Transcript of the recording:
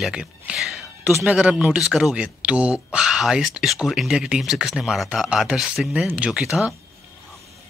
के। तो उसमें अगर आप नोटिस करोगे तो हाईएस्ट स्कोर इंडिया की टीम से किसने मारा था? आदर्श सिंह ने, जो कि था।